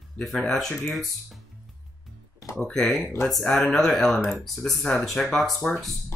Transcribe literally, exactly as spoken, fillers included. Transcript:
Different attributes. Okay, let's add another element. So this is how the checkbox works.